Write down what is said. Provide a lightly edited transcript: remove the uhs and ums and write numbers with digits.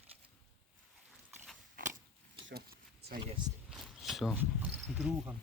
Все, це є. Все. Друга.